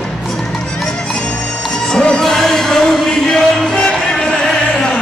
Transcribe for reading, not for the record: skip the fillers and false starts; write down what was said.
Solo falta un millón de primaveras.